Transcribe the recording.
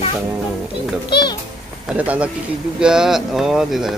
Ada Tante Kiki juga. Oh, tidak ada.